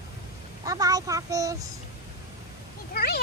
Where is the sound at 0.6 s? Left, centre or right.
Centre.